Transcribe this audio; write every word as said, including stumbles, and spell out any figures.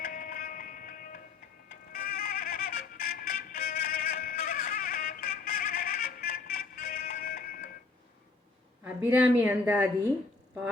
Abirami Anthathi.